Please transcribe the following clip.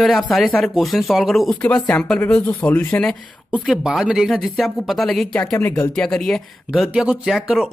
पहले आप सारे सारे क्वेश्चन सॉल्व करो, उसके बाद सैंपल पेपर जो सॉल्यूशन है उसके बाद में देखना, जिससे आपको पता लगे क्या क्या आपने गलतियां करी है, गलतियां को चेक करो।